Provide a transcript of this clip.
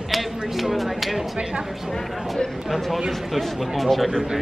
Every store that I go to, they're sold out. That's all just those slip-on checker pants.